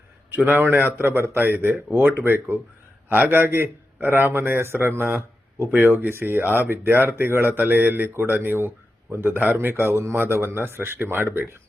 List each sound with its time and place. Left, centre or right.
0.3 s speech: right